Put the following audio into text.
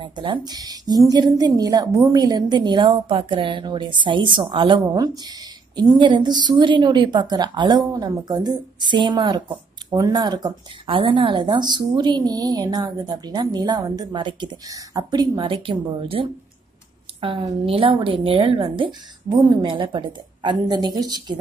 நேரத்தில் இங்கிருந்து நிலா, பூமியிலிருந்து நிலாவை பார்க்குறனுடைய சைஸும் அளவும் இங்கிருந்து சூரியனுடைய பார்க்குற அளவும் நமக்கு வந்து சேமாக இருக்கும், ஒன்றா இருக்கும். அதனால தான் சூரியனையே என்ன ஆகுது அப்படின்னா நிலா வந்து மறைக்குது. அப்படி மறைக்கும்பொழுது நிலாவுடைய நிழல் வந்து பூமி மேலே படுது. அந்த நிகழ்ச்சிக்கு.